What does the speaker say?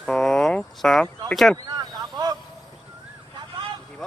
2 3 action.